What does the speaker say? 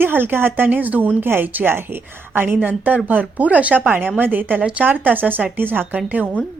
हलक्या हातानेच धुवून घ्यायची आहे आणि नंतर भरपूर अशा पाण्यामध्ये त्याला 4 तासासाठी झाकण ठेवून.